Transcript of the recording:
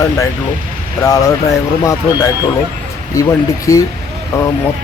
ഉണ്ടായിട്ടുള്ളൂ, ഒരാൾ ഡ്രൈവർ മാത്രമേ ഉണ്ടായിട്ടുള്ളൂ. ഈ വണ്ടിക്ക്.